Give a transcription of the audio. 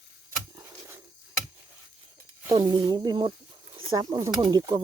ต้นนี้ไปหมดซับเอาทุกคนดีกว่า